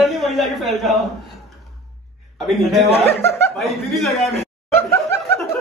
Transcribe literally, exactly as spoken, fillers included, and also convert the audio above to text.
नहीं, वहीं जाके फैल जाओ। अभी नीचे जा भाई, इतनी जगह है।